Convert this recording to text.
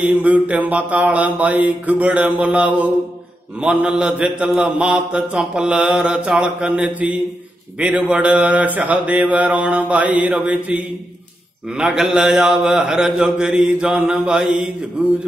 Boot बाताळ by खुबड़ बोलावो मनल जेतल मात चंपल र चाळकनेची बीरबड सहदेव रण बाई रवेची नगल याव हर जोगरी जान बाई गुज।